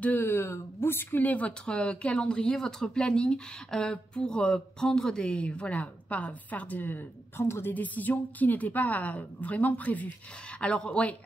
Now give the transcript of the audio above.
De bousculer votre calendrier, votre planning pour prendre des, voilà, prendre des décisions qui n'étaient pas vraiment prévues. Alors ouais,